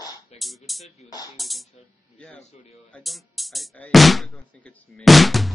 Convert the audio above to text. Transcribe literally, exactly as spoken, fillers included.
Like we could shut Unity, we can shut Visual Yeah, Studio. I don't. I, I actually don't think it's mainly.